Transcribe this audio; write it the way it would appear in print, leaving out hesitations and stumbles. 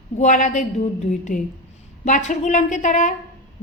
গোয়ালাদের দুধ দুইতে। বাছুরগুলানকে তারা।